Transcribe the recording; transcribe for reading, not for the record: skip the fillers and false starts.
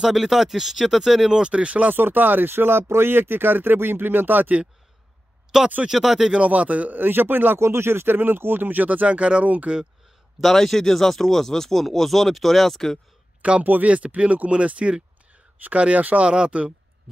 Responsabilitate și cetățenii noștri, și la sortare, și la proiecte care trebuie implementate. Toată societatea e vinovată, începând la conducere și terminând cu ultimul cetățean care aruncă. Dar aici e dezastruos, vă spun, o zonă pitorească, ca în poveste, plină cu mănăstiri și care așa arată.